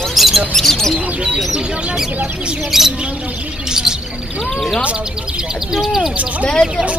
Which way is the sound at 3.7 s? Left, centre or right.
Centre.